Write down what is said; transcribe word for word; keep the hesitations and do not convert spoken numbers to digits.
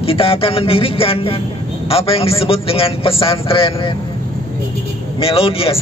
Kita akan mendirikan apa yang disebut dengan pesantren Melodia.